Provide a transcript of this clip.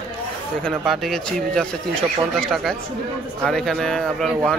তো এখানে বাটিকের থ্রি পিস আছে 350 টাকায়। আর এখানে আপনার ওয়ান